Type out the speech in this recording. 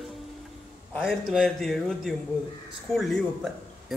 1979 school leave அப்போ.